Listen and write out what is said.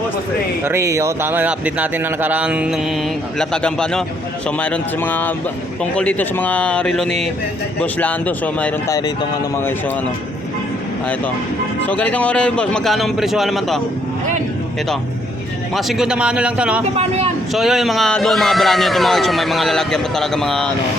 Ray, oh, tama, update natin na nakaraan ng latagan pa, no? So mayroon sa mga tungkol dito sa mga relo ni Boss Lando. So mayroon tayo rito ano mga guys, so ano. Ah, ito. So ganitong oras, boss, magkano ang presyo naman to? Ayan. Ito. Mga segunda mano lang to, no? Ito paano yan? So yun yung mga doon, mga brand new ito mga guys, so may mga lalagyan pa talaga mga ano.